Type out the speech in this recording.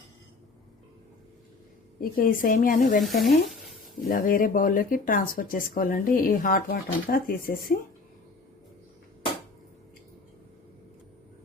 ఇక ఈ సేమియాను వెంటనే ఇలా వేరే బౌల్లోకి ట్రాన్స్ఫర్ చేసుకోవాలండి. ఈ హాట్ వాటర్ అంతా తీసేసి.